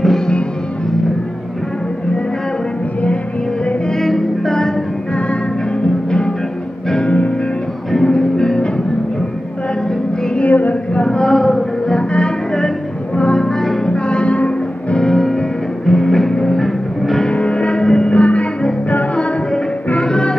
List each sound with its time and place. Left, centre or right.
3.9 s music: centre
6.0 s music: left
7.1 s music: left
7.9 s music: centre
10.4 s a sound: left
11.1 s a sound: centre
13.1 s music: left
13.5 s music: centre
13.8 s music: left
15.0 s music: centre
17.3 s music: left
18.1 s music: left
20.0 s music: left